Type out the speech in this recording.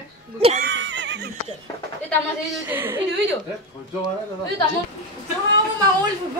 এই তামোল, এইটো। ধৈৰ্য হোৱা নাই দাদা। এই তামোল।